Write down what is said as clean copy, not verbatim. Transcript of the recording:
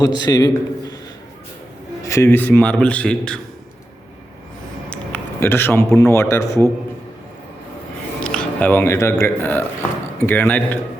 হচ্ছে PVC marble sheet. এটা সম্পূর্ণ ওয়াটারপ্রুফ এবং এটা গ্রানাইট।